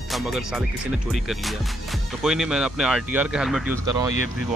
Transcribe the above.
था, मगर साले किसी ने चोरी कर लिया। तो कोई नहीं, मैं अपने RTR का हेलमेट यूज़ कर रहा हूँ, ये भी।